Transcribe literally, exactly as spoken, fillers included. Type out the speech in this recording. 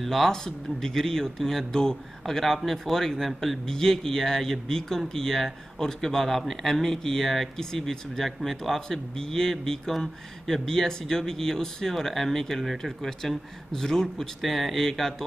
Last degree होती हैं दो। अगर आपने for example B ए किया है या बी कॉम किया है और उसके बाद आपने एम ए किया है किसी भी सब्जेक्ट में, तो आपसे B A, B com या B S C जो भी किया है उससे और एम ए के रिलेटेड क्वेश्चन ज़रूर पूछते हैं एक आध। तो।